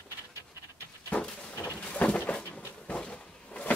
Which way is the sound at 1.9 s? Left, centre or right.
Left.